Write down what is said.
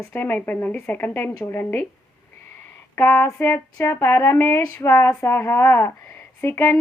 First time అయిపోయిందండి, second time చూడండి. కాశ్యచ్చ పరమేశ్వాసః.